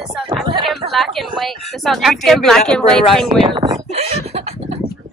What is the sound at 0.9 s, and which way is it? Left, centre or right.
Speech, centre.